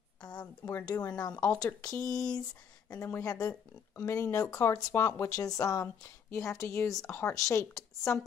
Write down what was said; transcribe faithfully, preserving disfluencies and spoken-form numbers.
Um, we're doing um, altered keys, and then we have the mini note card swap, which is um, you have to use a heart-shaped something.